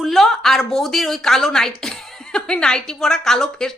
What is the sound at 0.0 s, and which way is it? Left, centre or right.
A woman's voice, centre.